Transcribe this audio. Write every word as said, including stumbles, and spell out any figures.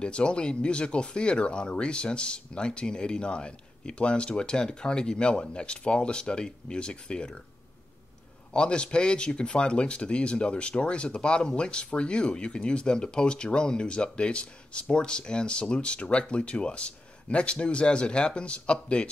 Its only musical theater honoree since nineteen eighty-nine. He plans to attend Carnegie Mellon next fall to study music theater. On this page, you can find links to these and other stories. At the bottom, links for you. You can use them to post your own news updates, sports, and salutes directly to us. Next news as it happens, updates.